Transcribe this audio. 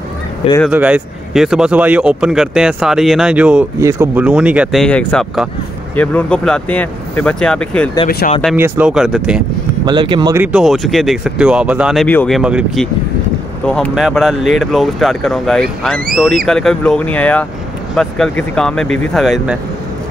ये तो गाइस ये सुबह सुबह ये ओपन करते हैं सारे, ये ना जो ये इसको बलून ही कहते हैं एक हिसाब का, ये बलून को फुलाते हैं, फिर बच्चे यहाँ पे खेलते हैं, फिर शाम टाइम ये स्लो कर देते हैं। मतलब कि मगरिब तो हो चुकी है, देख सकते हो आप, अजानें भी हो गई मगरिब की। तो मैं बड़ा late vlog start करूँगा guys, I am sorry कल का भी व्लॉग नहीं आया, बस कल किसी काम में बिजी था गाइस मैं।